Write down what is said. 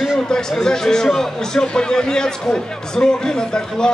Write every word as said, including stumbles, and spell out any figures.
Так сказать, усё, усё па-нямецку зроблена дакладна.